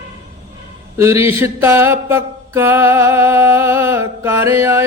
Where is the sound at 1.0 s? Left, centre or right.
Centre.